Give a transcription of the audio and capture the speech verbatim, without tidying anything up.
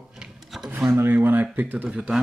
Finally, when I picked it a few times.